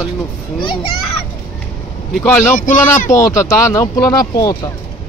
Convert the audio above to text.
Ali no fundo. Nicole, não pula na ponta, tá? Não pula na ponta.